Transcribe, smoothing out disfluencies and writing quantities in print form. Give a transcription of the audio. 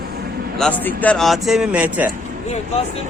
Lastikler AT mi MT? Evet, lastik.